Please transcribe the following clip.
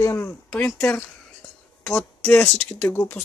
Имам принтер под тия всичките глупости.